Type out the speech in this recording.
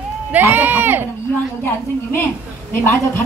네. 마저 가자. 그럼 이왕 여기 앉은 김에 네, 마저 가.